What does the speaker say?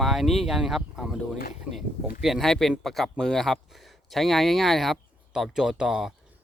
มาอันนี้กันครับเอามาดูนี่นี่ผมเปลี่ยนให้เป็นประกับมือครับ ใช้งานง่ายๆครับ ตอบโจทย์ต่อ